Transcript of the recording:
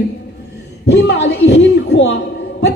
Himahleh i hinkhua,